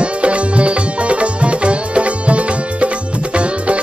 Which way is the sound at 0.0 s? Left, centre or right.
Right.